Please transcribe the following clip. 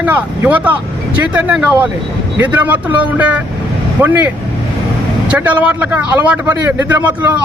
యువత చైతన్యం కావాలి. నిద్రమత్తులో ఉండే కొన్ని చెడ్డ అలవాట్లకు అలవాటు పడి నిద్రమత్తులో.